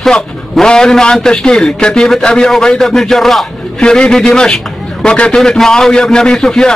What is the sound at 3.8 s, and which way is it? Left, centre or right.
A man's voice, centre.